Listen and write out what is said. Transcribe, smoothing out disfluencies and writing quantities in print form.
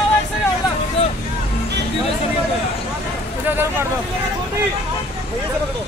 उधर कर दो।